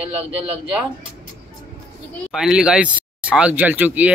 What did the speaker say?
लग जा लग जा। फाइनली गाइस आग जल चुकी है।